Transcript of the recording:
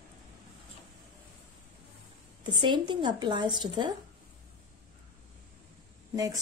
The same thing applies to the next.